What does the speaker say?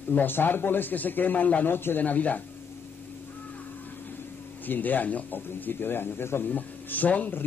Los árboles que se queman la noche de Navidad, fin de año o principio de año, que es lo mismo, son